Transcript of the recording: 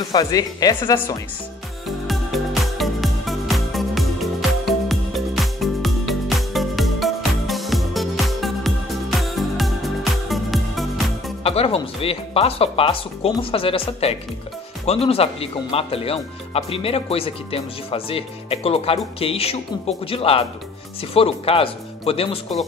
Fazer essas ações. Agora vamos ver passo a passo como fazer essa técnica. Quando nos aplicam um mata-leão, a primeira coisa que temos de fazer é colocar o queixo um pouco de lado. Se for o caso, podemos colocar